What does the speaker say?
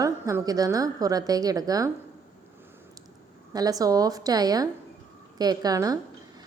നമുക്കിതൊന്ന് പുറത്തേക്ക് എടുക്കാം. നല്ല സോഫ്റ്റായ കേക്കാണ്.